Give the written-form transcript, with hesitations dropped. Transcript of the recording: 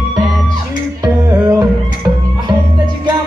At you, girl. I hope that you got.